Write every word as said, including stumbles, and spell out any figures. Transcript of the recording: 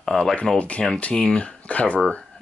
uh, like an old canteen cover.